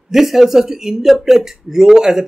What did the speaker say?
This helps us to interpret rho as a